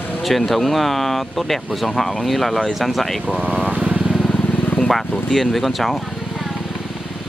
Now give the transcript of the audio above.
Truyền thống tốt đẹp của dòng họ cũng như là lời răn dạy của ông bà tổ tiên với con cháu.